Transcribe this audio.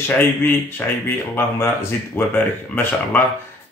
شعيبي شعيبي، اللهم زد وبارك ما شاء الله.